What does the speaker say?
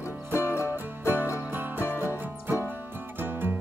(no speech)